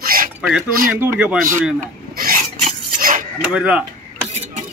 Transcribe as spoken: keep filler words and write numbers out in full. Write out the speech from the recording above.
இப்போ எடுத்த உடனே எந்த ஊர் கேட்பான், எடுத்த உடனே என்ன அந்த மாதிரி தான்.